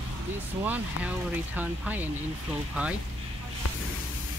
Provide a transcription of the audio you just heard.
This one have return pipe and inflow pipe.